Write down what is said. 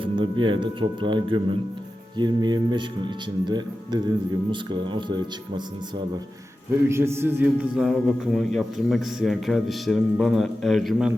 Bir yerde toprağa gömün. 20-25 gün içinde dediğiniz gibi muskaların ortaya çıkmasını sağlar. Ve ücretsiz yıldızname bakımı yaptırmak isteyen kardeşlerim bana Ercüment.